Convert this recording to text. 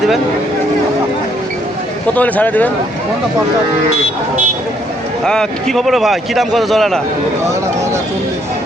দিবেন? কত হলে ছাড়ে দিবেন? হ্যাঁ, কি খবর ভাই? কি দাম কত জোড়াটা?